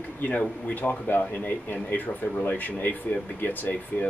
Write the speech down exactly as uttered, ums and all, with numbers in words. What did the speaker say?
You know, we talk about in, in atrial fibrillation, AFib begets AFib.